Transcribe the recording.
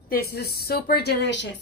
This is super delicious.